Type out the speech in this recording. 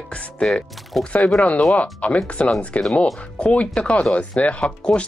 って国際ブランドはアメックスなんですけども、こういったカードはですね、発行し